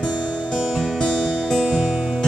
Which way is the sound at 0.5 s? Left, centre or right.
Centre.